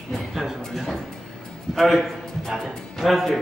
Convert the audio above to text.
Howdy. Matthew.